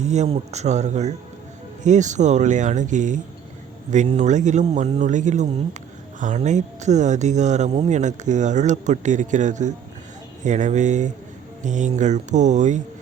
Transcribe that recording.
ஐயமுற்றார்கள். இயேசு அவர்களை அணுகி, விண்ணுலகிலும் மண்ணுலகிலும் அனைத்து அதிகாரமும் எனக்கு அருளப்பட்டிருக்கிறது. எனவே நீங்கள் போய்.